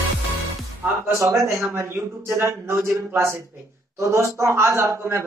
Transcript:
आपका स्वागत है हमारे YouTube channel नवजीवन क्लासेज पे। तो दोस्तों आज आपको मैं